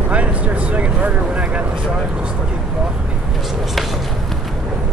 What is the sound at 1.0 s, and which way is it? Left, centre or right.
Vehicle, right.